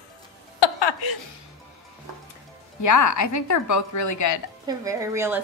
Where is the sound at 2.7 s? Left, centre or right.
Left.